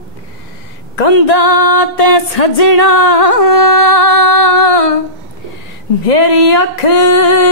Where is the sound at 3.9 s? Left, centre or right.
Left.